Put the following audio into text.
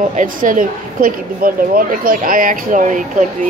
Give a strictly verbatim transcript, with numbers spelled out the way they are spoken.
Instead of clicking the button I wanted to click, I accidentally clicked the